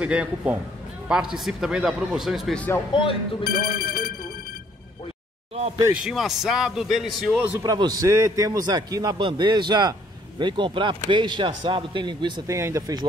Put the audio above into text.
Ganha cupom. Participe também da promoção especial 8 milhões 8. Peixinho assado delicioso para você. Temos aqui na bandeja. Vem comprar peixe assado, tem linguiça, tem ainda feijoada.